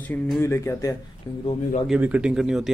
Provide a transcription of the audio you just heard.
Machine new ही लेके आते हैं क्योंकि रोमियो को आगे भी कटिंग करनी होती है।